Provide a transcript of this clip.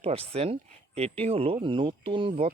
পারছেন, এটি হলো নতুন।